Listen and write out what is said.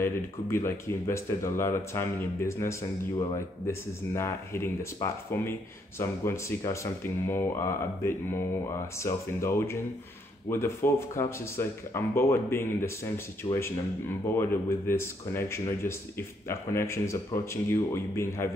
It could be like you invested a lot of time in your business and you were like, this is not hitting the spot for me, so I'm going to seek out something more, a bit more self-indulgent. With the Four of Cups, it's like I'm bored being in the same situation. I'm bored with this connection, or just if a connection is approaching you or you being having